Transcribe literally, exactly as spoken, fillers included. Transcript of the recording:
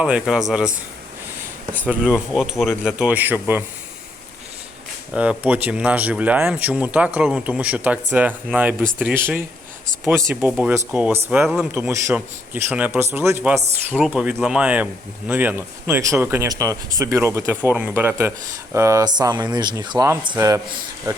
Якраз зараз сверлю отвори для того, щоб е, потім наживляємо. Чому так робимо? Тому що так це найбистріший спосіб, обов'язково сверлим, тому що якщо не просверлить, вас шурупа відламає мгновенно. Ну, якщо ви, звісно, собі робите форму і берете е, самий нижній хлам, це.